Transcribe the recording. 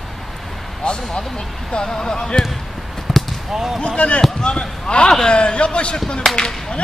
Aldım aldım. Bir tane adam. Vur kale. Ah be, yap aşırtmanı be oğlum.